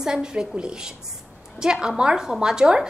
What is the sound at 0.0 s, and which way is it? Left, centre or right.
A woman's voice, centre.